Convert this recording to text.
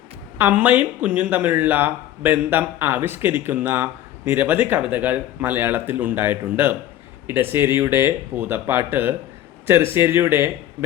അമ്മയും കുഞ്ഞും തമ്മിലുള്ള ബന്ധം ആവിഷ്കരിക്കുന്ന നിരവധി കവിതകൾ മലയാളത്തിൽ ഉണ്ടായിട്ടുണ്ട്. ഇടശ്ശേരിയുടെ പൂതപ്പാട്ട്, ചെറുശ്ശേരിയുടെ